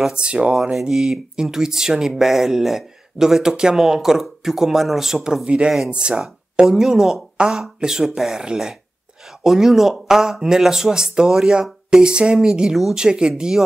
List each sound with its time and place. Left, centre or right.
0.1 s speech: right